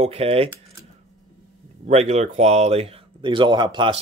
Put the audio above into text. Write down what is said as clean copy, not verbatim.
Okay. Regular quality. These all have plastic.